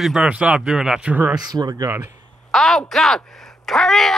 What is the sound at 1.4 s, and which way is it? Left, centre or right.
Speech, right.